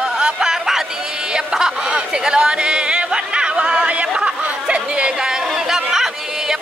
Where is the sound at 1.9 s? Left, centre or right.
Right.